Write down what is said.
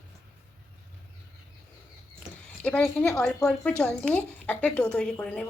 এবার এখানে অল্প অল্প জল দিয়ে একটা ডো তৈরি করে নেব।